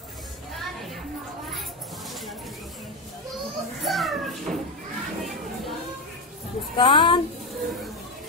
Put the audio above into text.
मुस्कान।